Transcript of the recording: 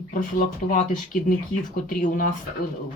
Профілактувати шкідників, котрі у нас.